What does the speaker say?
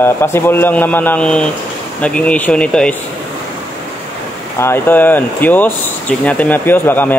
Possible lang naman ang naging issue nito is ito yun, fuse. Check natin mga fuse, baka may